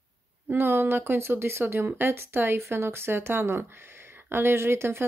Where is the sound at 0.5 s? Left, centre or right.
Right.